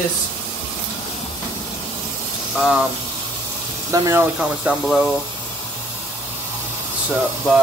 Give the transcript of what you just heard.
Let me know in the comments down below. So, but.